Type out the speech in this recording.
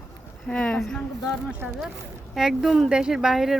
হ্যাঁ, ধর্মসাগর একদম দেশের বাইরের।